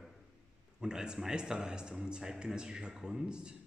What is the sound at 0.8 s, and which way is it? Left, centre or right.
A man's voice, centre.